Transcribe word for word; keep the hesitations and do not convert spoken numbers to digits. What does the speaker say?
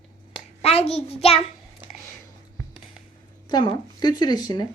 Ben gideceğim. Tamam. Götür eşini.